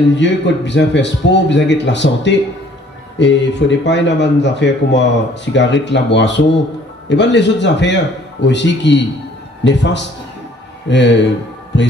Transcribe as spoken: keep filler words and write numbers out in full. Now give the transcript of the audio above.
Lieu quand besoin faire sport, besoin de la santé. Et il ne faut pas une bonne affaire comme la cigarette, la boisson, et ben les autres affaires aussi qui néfastes. Euh,